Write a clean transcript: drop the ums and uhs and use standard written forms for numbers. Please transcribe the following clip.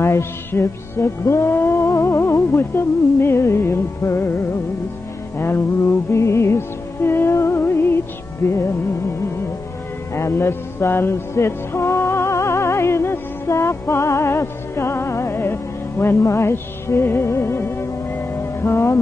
My ship's aglow with a million pearls, and rubies fill each bin, and the sun sits high in a sapphire sky when my ship comes.